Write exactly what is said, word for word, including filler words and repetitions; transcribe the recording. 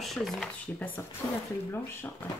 Zut, je n'ai pas sorti la feuille blanche.